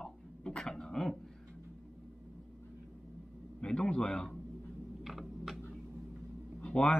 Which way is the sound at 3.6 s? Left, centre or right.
Centre.